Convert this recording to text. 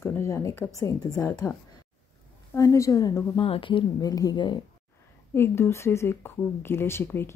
को न जाने कब से इंतज़ार था। अनुज और अनुपमा आखिर मिल ही गए। एक दूसरे से खूब गिले शिकवे।